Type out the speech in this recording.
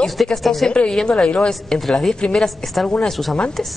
Y usted que ha estado siempre viviendo la Diroes, entre las 10 primeras, ¿está alguna de sus amantes?